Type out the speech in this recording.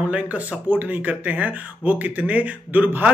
Downline का support नहीं करते हैं वो कितने दुर्भाग्य।